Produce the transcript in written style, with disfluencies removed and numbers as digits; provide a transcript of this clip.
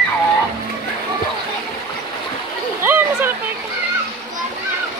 Oh, masarap pa ito.